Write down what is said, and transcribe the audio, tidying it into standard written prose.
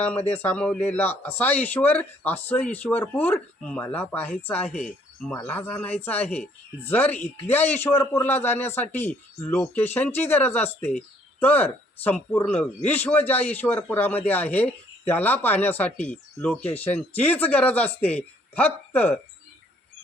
मध्ये सामावलेला असा ईश्वर, असं ईश्वरपूर मला पाहायचं आहे, मला जाणायचं आहे. जर इथल्या ईश्वरपूरला जाण्यासाठी लोकेशनची गरज असते, तर संपूर्ण विश्व ज्या ईश्वरपुरामध्ये आहे त्याला पाहण्यासाठी लोकेशनचीच गरज असते. फक्त.